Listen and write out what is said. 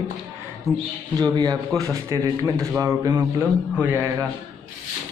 जो भी आपको सस्ते रेट में 10-12 रुपये में उपलब्ध हो जाएगा।